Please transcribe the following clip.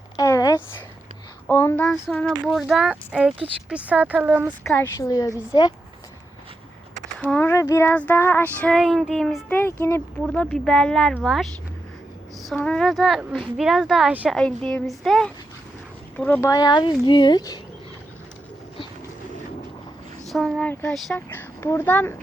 Evet. Ondan sonra buradan küçük bir salatalığımız karşılıyor bizi. Sonra biraz daha aşağı indiğimizde yine burada biberler var. Sonra da biraz daha aşağı indiğimizde bura bayağı bir büyük. Sonra arkadaşlar buradan.